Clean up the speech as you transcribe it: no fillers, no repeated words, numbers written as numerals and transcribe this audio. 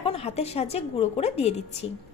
এখন হাতের সাহায্যে গুঁড়ো করে দিয়ে দিচ্ছি।